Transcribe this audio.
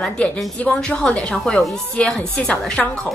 完点阵激光之后，脸上会有一些很细小的伤口。